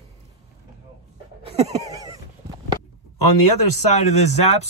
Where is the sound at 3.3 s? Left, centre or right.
Left.